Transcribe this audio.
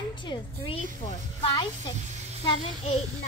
1, 2, 3, 4, 5, 6, 7, 8, 9.